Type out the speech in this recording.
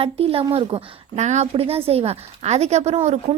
கட்டி இல்லாமல் இருக்கும். நான் அப்படி தான் செய்வேன். அதுக்கப்புறம் ஒரு